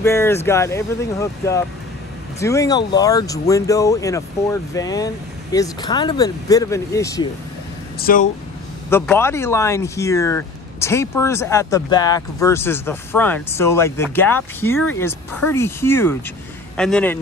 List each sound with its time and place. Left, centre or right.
0.0 s speech: centre
8.0 s speech: left
8.9 s speech: centre